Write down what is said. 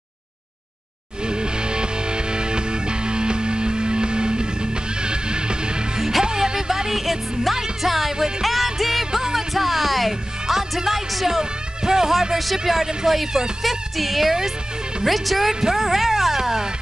Hey everybody, it's nighttime with Andy Bumatai. On tonight's show, Pearl Harbor Shipyard employee for 50 years, Richard Pereira.